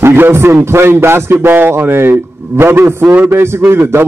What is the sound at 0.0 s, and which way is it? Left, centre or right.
A man's voice, right.